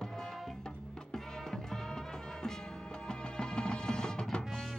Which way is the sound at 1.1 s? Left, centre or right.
Centre.